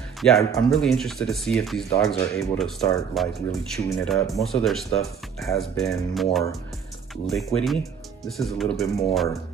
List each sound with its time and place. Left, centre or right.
0.2 s speech: centre
7.2 s speech: centre